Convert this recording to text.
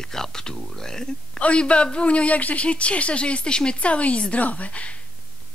Kapturek. Oj, babuniu, jakże się cieszę, że jesteśmy całe i zdrowe.